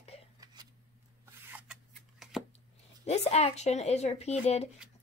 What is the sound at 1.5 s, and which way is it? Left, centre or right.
Rub, centre.